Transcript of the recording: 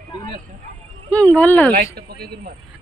ଭଲ ଲାଗୁଛି।